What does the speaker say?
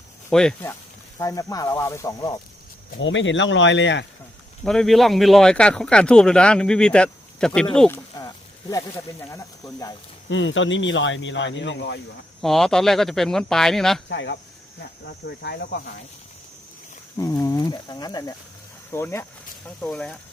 โอ้ย ใช้แมกมาลาวาไปสองรอบ โอ้โหไม่เห็นร่องรอยเลยอ่ะ มันไม่มีร่องมีรอยการของการทูบเลยนะมีแต่จะติดลูก ที่แรกก็จะเป็นอย่างนั้นนะส่วนใหญ่ ต้นนี้มีรอยนิดนึง ร่องรอยอยู่ฮะ อ๋อ ตอนแรกก็จะเป็นเหมือนปลายนี่นะ ใช่ครับเนี่ยเราเคยใช้แล้วก็หาย อืม เนี่ยทางนั้นน่ะเนี่ยโซนเนี้ยทั้งโซนเลยฮะ